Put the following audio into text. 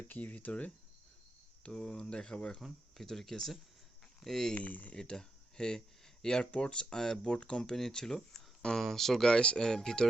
কি ভিতরে তো দেখাবো এখন ভিতরে কি আছে। এই এটা হে airports boat company ছিল। সো গাইস, ভিতরে।